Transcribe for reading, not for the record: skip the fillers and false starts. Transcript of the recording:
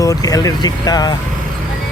Kay allergic ta.